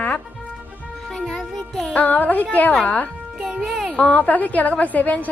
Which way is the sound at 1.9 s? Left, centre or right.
Left.